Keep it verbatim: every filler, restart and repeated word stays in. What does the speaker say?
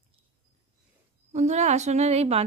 বন্ধুরা, আসনের এই বাঁ